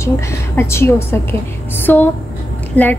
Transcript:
अच्छी हो सके। So let's.